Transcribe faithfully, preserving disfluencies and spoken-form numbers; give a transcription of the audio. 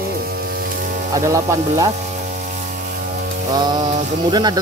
Ada delapan belas. Uh, kemudian ada.